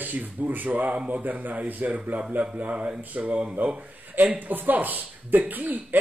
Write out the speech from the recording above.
Bourgeois, modernizer, blah, blah, blah, and so on, no? And of course, the key